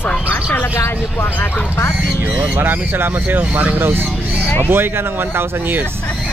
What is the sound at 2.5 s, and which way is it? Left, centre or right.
Speech, right.